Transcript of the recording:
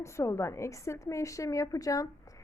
Soldan eksiltme işlemi yapacağım.